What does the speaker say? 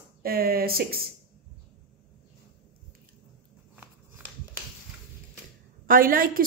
6. I like.